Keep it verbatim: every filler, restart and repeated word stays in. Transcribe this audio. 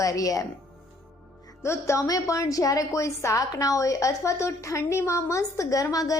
કરીએ. તો તમે પણ જ્યારે કોઈ શાક ના હોય અથવા તો ઠંડીમાં મસ્ત ગરમા ગરમ.